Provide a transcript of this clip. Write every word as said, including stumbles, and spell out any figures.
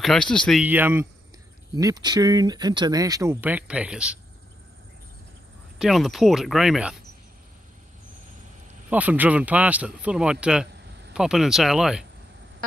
Coasters, the um, Neptune International Backpackers, down on the port at Greymouth. I've often driven past it. Thought I might uh, pop in and say hello.